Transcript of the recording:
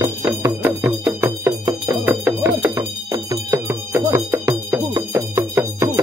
(no speech)